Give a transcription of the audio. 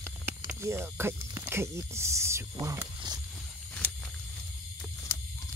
Yeah, khai, khai, it's wow.